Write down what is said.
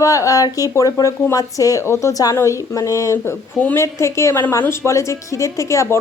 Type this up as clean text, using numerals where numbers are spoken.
আর কি পড়ে পড়ে ঘুমাচ্ছে। ও তো জানোই, মানে ঘুমের থেকে, মানে মানুষ বলে যে খিদের থেকে বড়।